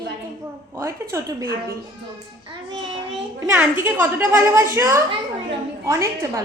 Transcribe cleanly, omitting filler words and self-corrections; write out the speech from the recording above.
ও একটা ছোট বেবি। তুমি আন্টিকে কতটা ভালোবাসো? অনেকটা ভালো।